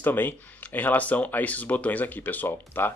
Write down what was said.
Também em relação a esses botões aqui, pessoal, tá?